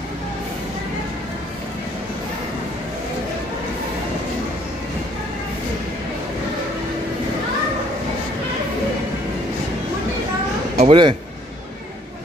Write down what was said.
Oh, boleh.